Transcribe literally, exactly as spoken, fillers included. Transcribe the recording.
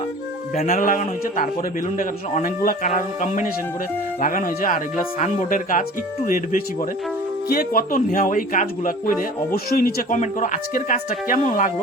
Banner লাগানো হয়েছে, তারপরে বেলুন ডেকোরেশন, অনেকগুলো কালার কম্বিনেশন করে লাগানো হয়েছে। আর এগুলো সানবোর্ডের কাজ, একটু রেট বেশি পড়ে। কে কত নেও এই কাজগুলো করে অবশ্যই নিচে কমেন্ট করো। আজকের কাজটা কেমন লাগলো?